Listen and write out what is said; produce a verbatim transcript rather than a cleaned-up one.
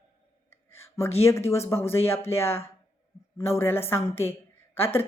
मग एक दिवस भाऊजाई आपल्या नवऱ्याला सांगते का तर.